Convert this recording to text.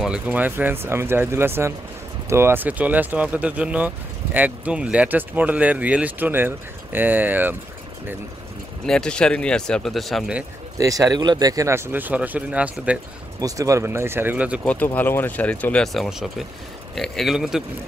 আলাইকুম। Hi friends, আমি জাহিদুল হাসান। তো আজকে চলে আসলাম আপনাদের জন্য একদম লেটেস্ট মডেলের রিয়েল স্টোনের নেটের শাড়ি নিয়ে আসছে আপনাদের সামনে। তো এই শাড়িগুলো দেখেন, আসলে সরাসরি না আসলে বুঝতে পারবেন না এই শাড়িগুলো যে কত ভালো মানের শাড়ি চলে আসছে আমার শপে। এগুলো কিন্তু